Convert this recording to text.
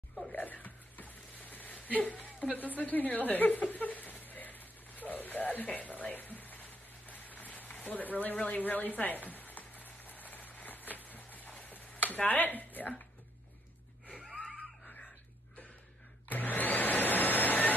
Oh god. Put this between your legs. Oh god. Okay, but like, hold it really, really, really tight. You got it? Yeah.